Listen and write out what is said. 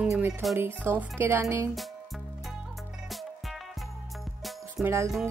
मैं थोड़ी सौंफ के दाने उसमें डाल दूंगी।